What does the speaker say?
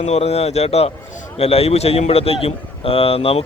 എന്ന് പറഞ്ഞാൽ ചേട്ടാ, ലൈവ് ചെയ്യുമ്പോഴത്തേക്കും നമുക്ക്.